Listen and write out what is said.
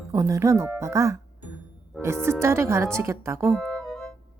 오늘은 오빠가 S자를 가르치겠다고.